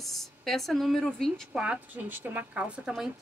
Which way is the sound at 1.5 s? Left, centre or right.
Centre.